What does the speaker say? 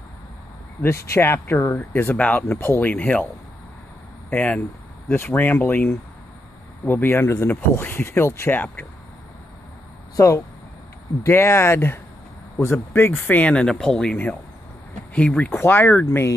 This chapter is about Napoleon Hill, and this rambling will be under the Napoleon Hill chapter. So, Dad was a big fan of Napoleon Hill. He required me.